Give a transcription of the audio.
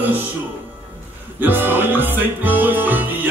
Rancho. Meu sonho sempre foi ser.